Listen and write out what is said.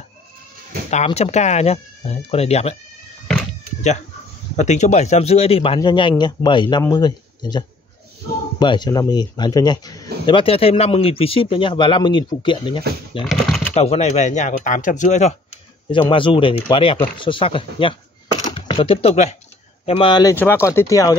800k nhá. Đấy, con này đẹp đấy. Được chưa? Và tính cho 750 đi, bán cho nhanh nhá. 750, được chưa? 750.000 bán cho nhanh. Đấy, bác sẽ thêm 50.000 phí ship nữa nhá, và 50.000 phụ kiện nữa nhá. Đấy. Tổng con này về nhà có 850 thôi. Cái dòng Mazu này thì quá đẹp rồi, xuất sắc rồi nhá. Rồi tiếp tục này. Em lên cho bác con tiếp theo nhá.